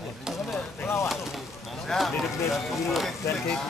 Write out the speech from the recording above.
Little bit, pancake.